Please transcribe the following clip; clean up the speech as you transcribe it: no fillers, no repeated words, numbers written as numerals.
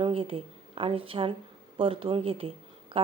घेते आणि छान परतवून घेते.